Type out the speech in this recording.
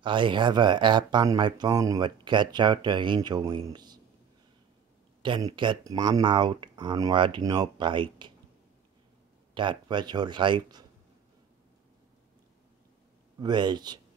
I have an app on my phone what gets out the angel wings. Then get mom out on riding her bike. That was her life. Wish.